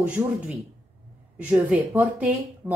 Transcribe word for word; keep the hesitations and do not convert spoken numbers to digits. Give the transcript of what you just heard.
Aujourd'hui, je vais porter.